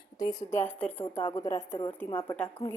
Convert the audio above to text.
ते सुद्धा अस्तरचं होतं. अगोदर अस्तरवरती मापं टाकून.